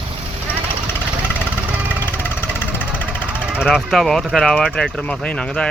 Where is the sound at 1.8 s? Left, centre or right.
Left.